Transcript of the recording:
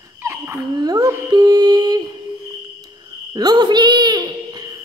Lupi. Luffy.